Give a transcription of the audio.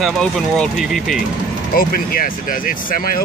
Have open world PvP? Open, yes, it does. It's semi.